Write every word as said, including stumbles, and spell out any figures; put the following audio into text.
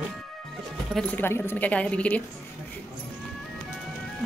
अब है दूसरे की बारी। दूसरे में क्या क्या आया है बीबी के लिए।